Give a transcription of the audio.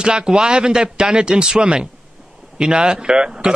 Like, why haven't they done it in swimming? You know? Okay.